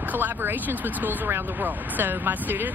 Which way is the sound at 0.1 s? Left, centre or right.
Right.